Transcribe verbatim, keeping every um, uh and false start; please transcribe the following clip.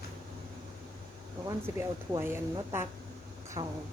ป้าวันสิไปเอาถ้วยอันมาตักข้าว